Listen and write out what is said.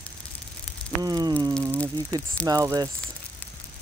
If you could smell this.